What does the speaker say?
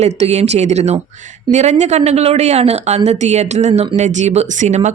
എത്തുകയും ചെയ്തിരുന്നു. നിറഞ്ഞ കണ്ണുകളോടെയാണ് അന്ന് തിയേറ്ററിൽ നിന്നും നജീബ് സിനിമ.